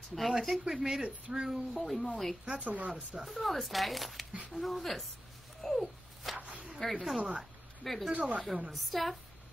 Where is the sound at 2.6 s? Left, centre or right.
Right.